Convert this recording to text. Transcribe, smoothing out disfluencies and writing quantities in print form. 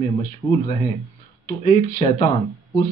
में मशगूल रहें तो एक शैतान उस।